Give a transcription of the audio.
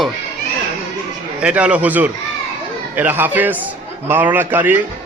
এটা হলো হুজুর, এরা হাফেজ মাওলানা কারি।